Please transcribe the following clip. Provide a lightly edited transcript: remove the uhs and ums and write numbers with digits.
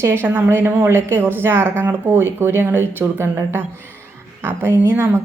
ശേഷം നമ്മൾ ഇതിന്റെ മുകളിലേക്ക് കുറച്ച് ചാറൊക്കെ അങ്ങോട്ട് കോരി കോരി അങ്ങോട്ട് ഒഴിച്ചു കൊടുക്കണ്ട കേട്ടോ. അപ്പോൾ ഇനി നമുക്ക്.